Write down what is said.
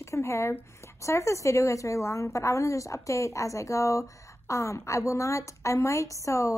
To compare. Sorry if this video gets very long, but I want to just update as I go. I might sew.